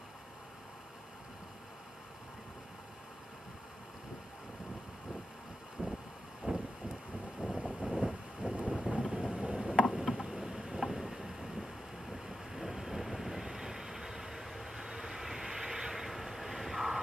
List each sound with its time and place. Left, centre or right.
5.8 s vehicle: right
7.5 s vehicle: centre
9.3 s a sound: centre
9.9 s boat: centre